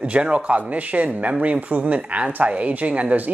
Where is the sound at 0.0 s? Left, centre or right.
Right.